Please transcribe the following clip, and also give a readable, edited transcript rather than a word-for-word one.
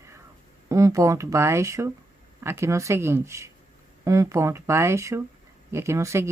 Um ponto baixo aqui no seguinte, um ponto baixo e aqui no seguinte.